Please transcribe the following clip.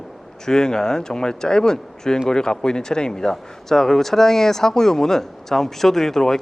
주행한 정말 짧은 주행거리를 갖고 있는 차량입니다. 자, 그리고 차량의 사고 유무는 자, 한번 비춰드리도록 할게요.